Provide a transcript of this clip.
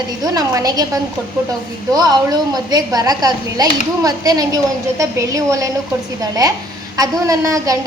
ಇದು ನಮ್ಮ ಮನೆಗೆ ಬಂದು ಕೊಟ್ಬಿಟ್ಟು ಹೋಗಿದ್ದು. ಅವಳು ಮದುವೆಗೆ ಬರೋಕ್ಕಾಗಲಿಲ್ಲ. ಇದು ಮತ್ತು ನನಗೆ ಒಂದು ಜೊತೆ ಬೆಳ್ಳಿ ಓಲೆನೂ ಕೊಡಿಸಿದ್ದಾಳೆ. ಅದು ನನ್ನ ಗಂಡ.